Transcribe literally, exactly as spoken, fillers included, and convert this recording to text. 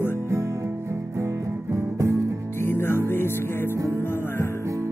Die in de aanwezigheid van mannen.